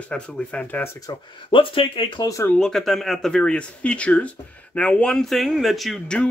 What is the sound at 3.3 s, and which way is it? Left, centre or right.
Speech, left.